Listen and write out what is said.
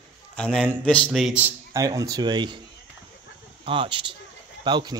And then this leads out onto a arched balcony.